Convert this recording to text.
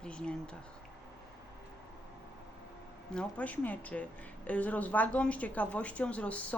Bliźniętach. No, paśmieczy. Z rozwagą, z ciekawością, z rozsądkiem.